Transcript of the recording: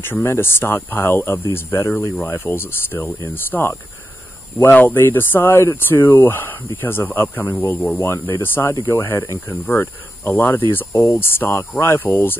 Tremendous stockpile of these Vetterli rifles still in stock. Well, they decide to, because of upcoming World War I, they decide to go ahead and convert a lot of these old stock rifles